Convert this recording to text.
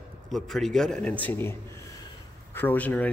Looked pretty good. I didn't see any corrosion or